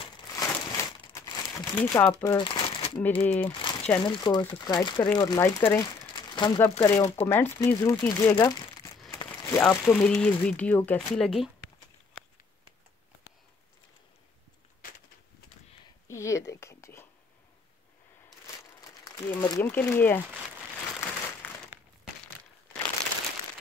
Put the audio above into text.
Please आप मेरे channel को सब्सक्राइब करें और लाइक करें, थम्स अप करें और कमेंट्स प्लीज़ ज़रूर कीजिएगा कि आपको मेरी ये वीडियो कैसी लगी। ये देखें जी, ये मरियम के लिए है।